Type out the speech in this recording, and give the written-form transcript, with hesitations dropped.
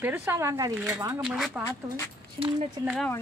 பெருசாக வாங்காதீங்க, வாங்கும் போதே பார்த்து சின்ன சின்னதாக வாங்க.